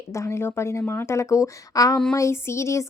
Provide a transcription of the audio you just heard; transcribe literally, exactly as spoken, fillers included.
దానిలో పడిన మాటలకు ఆ అమ్మాయి సీరియస్.